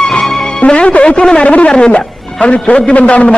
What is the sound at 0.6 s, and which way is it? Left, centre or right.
Music, left.